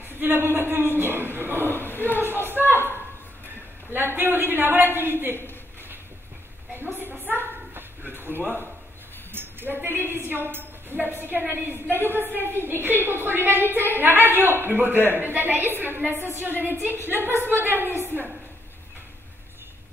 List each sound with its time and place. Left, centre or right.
0.2 s a woman's voice: right
1.7 s a man's voice: left
2.2 s a woman's voice: right
6.7 s a sound: right
9.8 s a woman's voice: right